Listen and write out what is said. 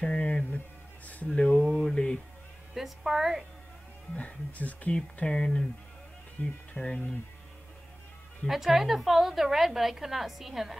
Turn slowly. This part? Just keep turning. Keep turning. I tried to follow the red, but I could not see him.